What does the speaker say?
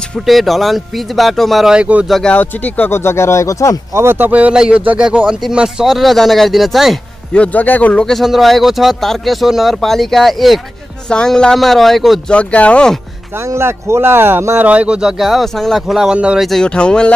फुटे ढलान पिच बाटोमा रहेको जग्गा हो, चिटिक्कको जग्गा रहेको छ। अब तपाईहरुलाई यो जग्गाको अन्तिममा सर जानकारी दिन चाहे। यो जग्गाको लोकेसन रहेको छ तारकेश्वर नगरपालिका 1 साङ्लामा रहेको जग्गा हो। साङ्ला खोलामा रहेको जग्गा हो। साङ्ला खोला भन्दो रहेछ यो ठाउँमा।